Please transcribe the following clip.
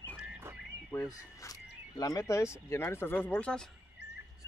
Pues la meta es llenar estas dos bolsas.